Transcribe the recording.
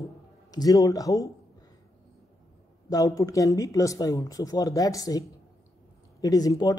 0 volt, how the output can be plus 5 volt? So for that sake, it is important.